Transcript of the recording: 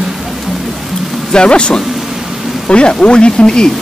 Is that a restaurant? Oh yeah, all you can eat.